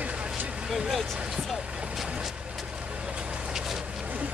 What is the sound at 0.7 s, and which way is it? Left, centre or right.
Speech, centre.